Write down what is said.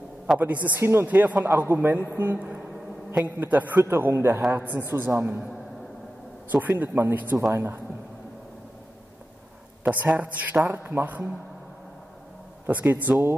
Aber dieses Hin und Her von Argumenten hängt mit der Fütterung der Herzen zusammen. So findet man nicht zu Weihnachten. Das Herz stark machen, das geht so.